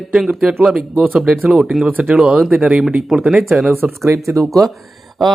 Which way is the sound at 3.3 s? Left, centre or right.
Centre.